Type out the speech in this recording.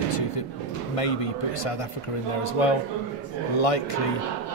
So you could maybe put South Africa in there as well. Likely.